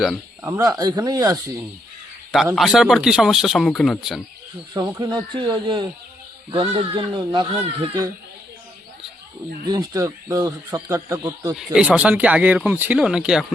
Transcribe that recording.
যান? আমরা এখানেই আসি। তা আসার পর কি সমস্যার সম্মুখীন হচ্ছেন? সম্মুখীন হচ্ছি ওই যে গন্ধের জন্য নাক মুখ ঢেকে জিনিসটা সৎকারটা করতে হচ্ছে। এই শ্মশান কি আগে এরকম ছিল নাকি এখন?